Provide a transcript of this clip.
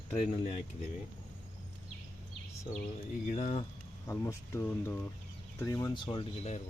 ಟ್ರೈನಲ್ಲಿ ಹಾಕಿದ್ದೀವಿ. ಸೊ ಈ ಗಿಡ ಆಲ್ಮೋಸ್ಟ್ ಒಂದು 3 ಮಂತ್ಸ್ ಓಲ್ಡ್ ಗಿಡ ಇರ್ಬೋದು.